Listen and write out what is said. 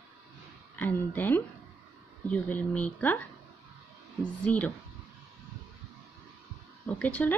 And then you will make a 0. Okay children.